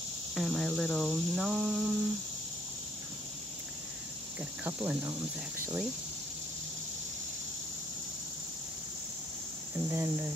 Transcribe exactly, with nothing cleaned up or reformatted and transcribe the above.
And my little gnome. Got a couple of gnomes actually. And then the